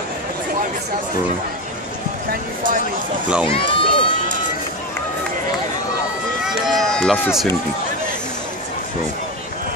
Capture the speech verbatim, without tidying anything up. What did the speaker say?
So. Blauen. Laff ist hinten. So.